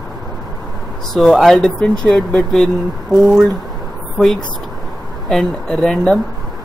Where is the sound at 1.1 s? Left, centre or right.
Centre.